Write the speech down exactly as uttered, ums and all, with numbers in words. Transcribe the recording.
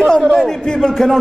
You know, many people cannot.